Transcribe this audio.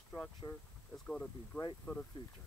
Structure is going to be great for the future.